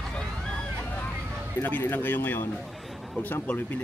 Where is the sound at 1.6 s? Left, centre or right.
Left.